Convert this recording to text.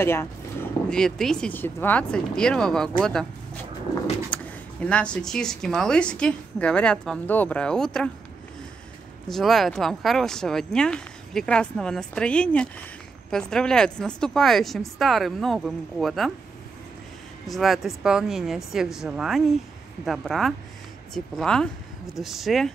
Января 2021 года. И наши чишки-малышки говорят вам доброе утро, желают вам хорошего дня, прекрасного настроения, поздравляют с наступающим старым Новым годом, желают исполнения всех желаний, добра, тепла в душе.